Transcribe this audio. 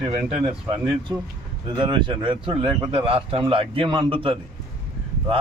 వెంటనే స్పందించు, రిజర్వేషన్ పెంచు, లేకపోతే రాష్ట్రంలో అగ్గి మండుతుంది.